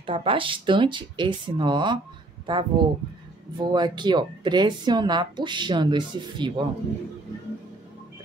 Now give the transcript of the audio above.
Tá bastante esse nó, tá? Vou aqui, ó, pressionar puxando esse fio, ó.